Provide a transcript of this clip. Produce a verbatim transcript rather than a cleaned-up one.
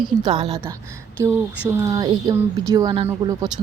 কিন্তু আলাদা। কেউ এই ভিডিও বানানোগুলো পছন্দ।